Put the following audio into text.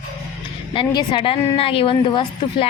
ನನಗೆ ಸಡನ್ನಾಗಿ ಒಂದು ವಸ್ತು.